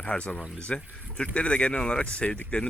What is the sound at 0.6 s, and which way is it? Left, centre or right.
Speech, left.